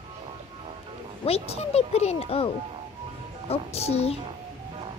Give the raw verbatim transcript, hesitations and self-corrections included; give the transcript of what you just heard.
Why can't I put an O? Okay.